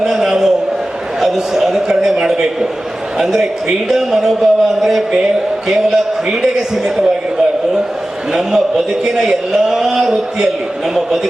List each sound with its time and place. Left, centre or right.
0.0 s a sound: centre
1.2 s a man's voice: centre
6.3 s a man's voice: centre
8.3 s a man's voice: centre